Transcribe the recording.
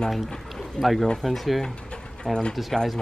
My girlfriend's here, and I'm disguising.